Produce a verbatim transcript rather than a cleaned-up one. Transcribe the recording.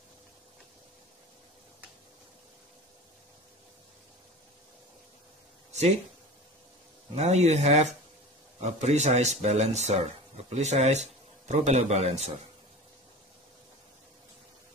See? Now you have a precise balancer, a precise propeller balancer.